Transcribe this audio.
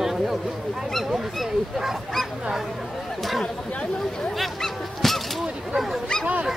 Heel goed. In de zee. Nou, dan mag jij lopen. Broer die komt er waarschijnlijk.